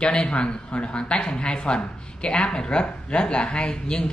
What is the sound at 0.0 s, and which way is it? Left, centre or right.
Speech, left.